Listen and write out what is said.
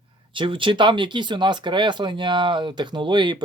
Чи там якісь у нас креслення, технології.